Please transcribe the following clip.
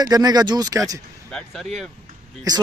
गन्ने का जूस क्या चीज़? बैट सर ये।